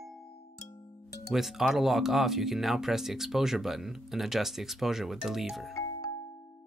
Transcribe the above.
With auto lock off, you can now press the exposure button and adjust the exposure with the lever.